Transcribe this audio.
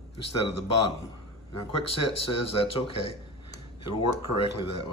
instead of the bottom. Now Kwikset says that's okay. It'll work correctly that way.